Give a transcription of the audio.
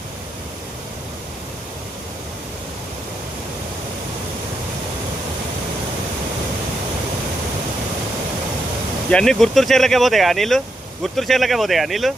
ఇవన్నీ గుర్తూరు చేర్లకే పోతాయా నీళ్ళు? గుర్తూరు చేర్లకే పోతాయా నీళ్ళు?